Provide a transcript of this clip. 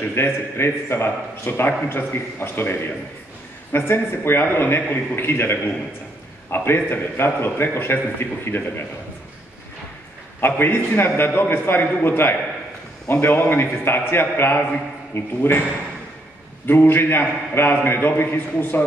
60 predstava, što takmičarskih, a što revijalnih. Na sceni se pojavilo nekoliko hiljada glumaca, a predstave je pratilo preko 16.500 gledalaca. Ako je istina da dobre stvari dugo traju, onda je ova manifestacija praznik kulture, druženja, razmene dobrih